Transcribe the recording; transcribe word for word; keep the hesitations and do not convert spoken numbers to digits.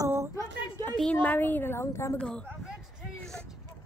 I've been married a long time ago.